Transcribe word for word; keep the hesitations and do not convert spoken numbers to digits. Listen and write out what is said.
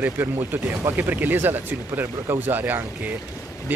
Per molto tempo, anche perché le esalazioni potrebbero causare anche